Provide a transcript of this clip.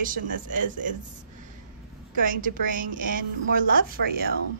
This is going to bring in more love for you.